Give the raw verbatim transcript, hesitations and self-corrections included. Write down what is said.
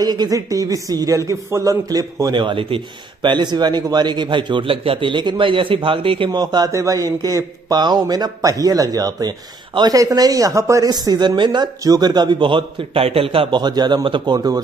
ये किसी TV serial की full on clip होने वाली थी। पहले शिवानी कुमारी की भाई चोट लग जाती है, लेकिन भाई जैसे भागने के मौका आते भाई इनके पाँव में ना पहिए लग जाते हैं। अब अच्छा इतना ही नहीं, यहाँ पर इस सीजन में ना जोकर का भी बहुत टाइटल का बहुत ज्यादा मतलब कंट्रोवर्सी।